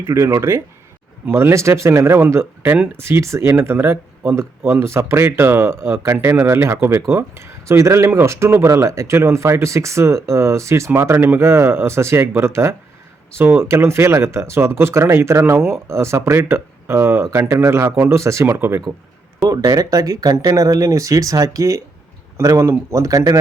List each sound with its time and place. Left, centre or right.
0.0 s speech: right
19.5 s speech: right